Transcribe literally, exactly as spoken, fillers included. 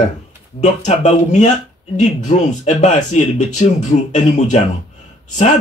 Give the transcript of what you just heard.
Doctor Bawumia de drones ɛbaa sɛ yɛde bɛkyɛ nduro ne mogya no saa.